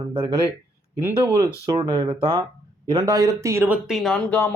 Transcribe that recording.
நண்பர்களே, இந்த ஒரு சூழ்நிலையில தான் 2024ஆம்.